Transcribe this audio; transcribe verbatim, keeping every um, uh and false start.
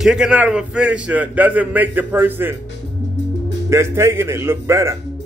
Kicking out of a finisher doesn't make the person that's taking it look better.